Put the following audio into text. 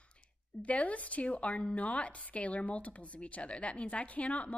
Those two are not scalar multiples of each other. That means I cannot